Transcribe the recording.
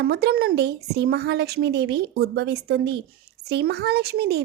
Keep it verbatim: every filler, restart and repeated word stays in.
సముద్రం నుండి శ్రీ మహాలక్ష్మీదేవి ఉద్భవిస్తుంది. శ్రీ మహాలక్ష్మీదేవి.